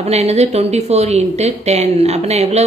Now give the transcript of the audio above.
அப்படின்னா என்னது? 24 இன்ட்டு 10. அப்படின்னா எவ்வளோ?